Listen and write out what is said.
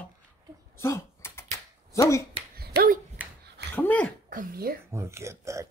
Zoe. Zoe. Come here. Come here. Look at that.